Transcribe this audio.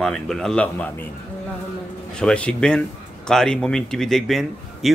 আমিন বলেন, আল্লাহুম্মা আমিন। সবাই শিখবেন, কারি মমিন টিভি দেখবেন।